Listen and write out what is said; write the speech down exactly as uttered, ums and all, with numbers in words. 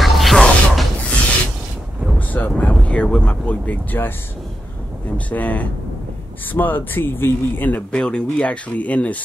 Yo, what's up, man? We here with my boy Big Just. You know what I'm saying? Smug T V, we in the building. We actually in the